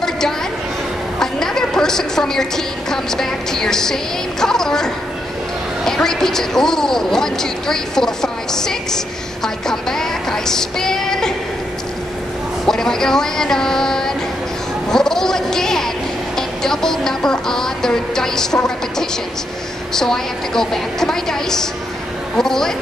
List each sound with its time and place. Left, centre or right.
1.2 s a woman's voice: centre
12.6 s a man's voice: centre